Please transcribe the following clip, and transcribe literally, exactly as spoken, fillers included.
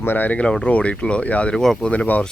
ഒമ്പതിനായിരം കിലോമീറ്റർ ഓടിയിട്ടുള്ളൂ. യാതൊരു കുഴപ്പമൊന്നുമില്ല. പവർ.